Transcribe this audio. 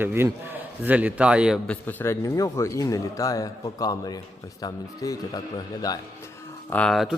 Він залітає безпосередньо в нього і не літає по камері. Ось там він стоїть, отак виглядає. Тут.